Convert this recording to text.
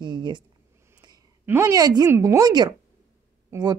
Есть. Но ни один блогер, вот.